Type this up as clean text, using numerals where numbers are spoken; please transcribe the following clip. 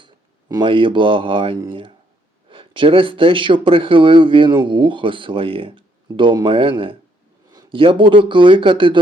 Мої благання. Через те, що прихилив він вухо своє до мене, я буду кликати до